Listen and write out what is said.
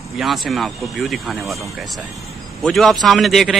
यहाँ से मैं आपको व्यू दिखाने वाला हूँ कैसा है। वो जो आप सामने देख रहे हैं।